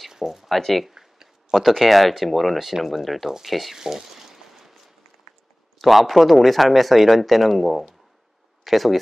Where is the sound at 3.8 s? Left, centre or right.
Centre.